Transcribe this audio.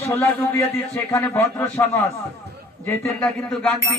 শোলা ডুবিয়ে দিচ্ছে, এখানে ভদ্র সমাজ, যেতেনটা কিন্তু গান।